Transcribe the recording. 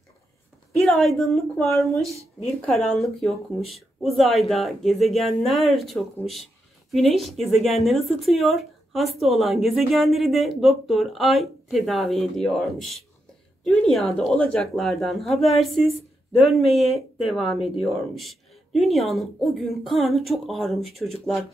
Bir aydınlık varmış, bir karanlık yokmuş. Uzayda gezegenler çokmuş. Güneş gezegenleri ısıtıyor, hasta olan gezegenleri de Doktor Ay tedavi ediyormuş. Dünyada olacaklardan habersiz dönmeye devam ediyormuş. Dünyanın o gün karnı çok ağrımış çocuklar.